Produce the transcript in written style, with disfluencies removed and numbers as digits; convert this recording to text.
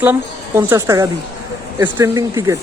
50 টাকা দিই standing ticket.